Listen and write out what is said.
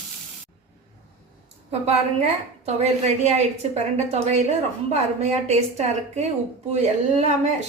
இப்போ பாருங்கள், துவையல் ரெடி ஆயிடுச்சு. பிரண்டை துவையல் ரொம்ப அருமையாக டேஸ்ட்டாக இருக்குது. உப்பு எல்லாமே.